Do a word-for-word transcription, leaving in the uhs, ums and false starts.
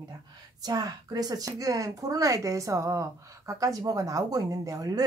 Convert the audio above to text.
자, 그래서 지금 코로나에 대해서 갖가지 뭐가 나오고 있는데 얼른.